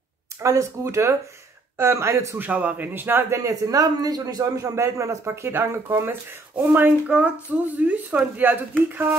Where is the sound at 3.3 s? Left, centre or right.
Right.